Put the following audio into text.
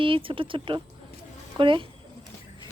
ছোট ছোট করে।